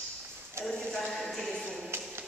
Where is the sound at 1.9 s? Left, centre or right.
Right.